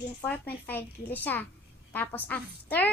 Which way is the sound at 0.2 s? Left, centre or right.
Centre.